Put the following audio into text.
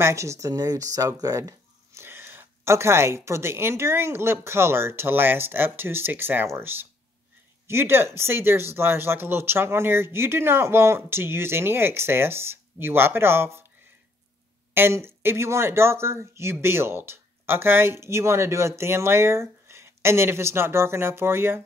Matches the nude so good. Okay, for the enduring lip color to last up to 6 hours. You do see there's like a little chunk on here. You do not want to use any excess. You wipe it off. And if you want it darker, you build. Okay, you want to do a thin layer. And then if it's not dark enough for you,